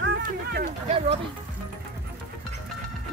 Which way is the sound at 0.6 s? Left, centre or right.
Right.